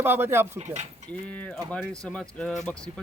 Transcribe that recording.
બાબતે આપ શું કહેશો? એ અમારી સમાજ બક્ષી.